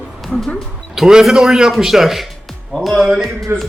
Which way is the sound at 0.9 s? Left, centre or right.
Centre.